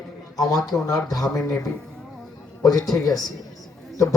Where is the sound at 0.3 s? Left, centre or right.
Left.